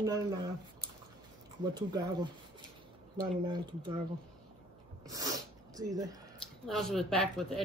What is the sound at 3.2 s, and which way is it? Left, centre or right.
Speech, centre.